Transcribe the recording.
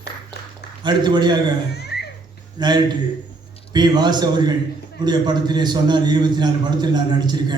அடுத்தபடியாக director B Vasu அவர்கள் உடைய படத்திலே சொன்னார், 24 படத்தில் நான் நடிச்சிருக்கேன்.